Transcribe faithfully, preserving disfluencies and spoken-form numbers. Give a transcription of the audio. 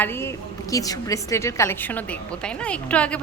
কিছু ব্রেসলেটের কালেকশনও দেখবো, তাই না? একটু আগে।